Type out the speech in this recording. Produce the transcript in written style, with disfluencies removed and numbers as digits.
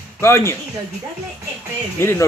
Coño. Inolvidable FM. Miren,